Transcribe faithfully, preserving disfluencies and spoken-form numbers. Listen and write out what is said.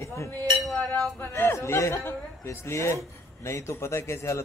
Mummy एक बार आप बना दो। इसलिए तो इसलिए नहीं तो पता है कैसी हालत।